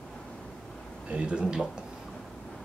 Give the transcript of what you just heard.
It doesn't lock.